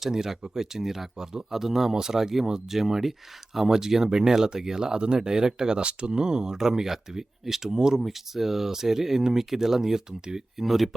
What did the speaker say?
ನೀರು ಹಾಕಬೇಕು, ಹೆಚ್ಚಿನ ನೀರು ಹಾಕಬಾರ್ದು. ಅದನ್ನು ಮೊಸರಾಗಿ ಮಜ್ಜಿಗೆ ಮಾಡಿ ಆ ಮಜ್ಜಿಗೆನ ಬೆಣ್ಣೆ ಎಲ್ಲ ತೆಗಿಯಲ್ಲ, ಅದನ್ನೇ ಡೈರೆಕ್ಟಾಗಿ ಅದಷ್ಟನ್ನು ಡ್ರಮ್ಮಿಗೆ ಹಾಕ್ತೀವಿ. ಇಷ್ಟು ಮೂರು ಮಿಕ್ಸ್ ಸೇರಿ ಇನ್ನು ಮಿಕ್ಕಿದ್ದೆಲ್ಲ ನೀರು ತುಂಬ್ತೀವಿ. 220.